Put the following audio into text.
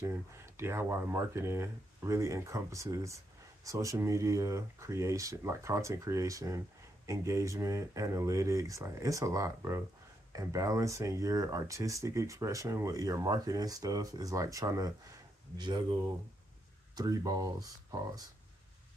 DIY marketing really encompasses social media creation, like content creation, engagement, analytics. Like, it's a lot, bro. And balancing your artistic expression with your marketing stuff is like trying to juggle three balls. Pause.